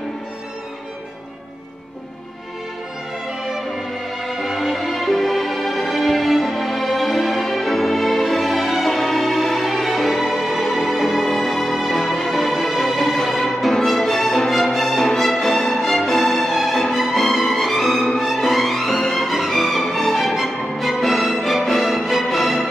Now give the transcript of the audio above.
(no speech)